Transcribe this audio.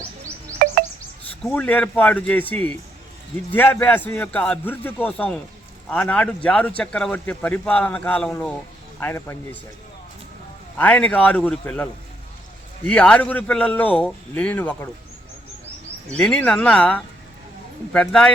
స్కూళ్ళు ఏర్పాటు చేసి విద్యాభ్యాసం యొక్క అభివృద్ధి కోసం ఆనాడు జారు చక్రవర్తి పరిపాలన కాలంలో ఆయన పనిచేశాడు. ఆయనకు ఆరుగురు పిల్లలు. ఈ ఆరుగురు పిల్లల్లో లెనిన్ ఒకడు. లెనిన్ అన్న పెద్ద.